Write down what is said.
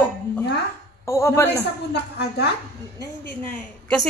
Niya? Na Oo, may sabon na kaagad? Na, hindi na eh. Kasi.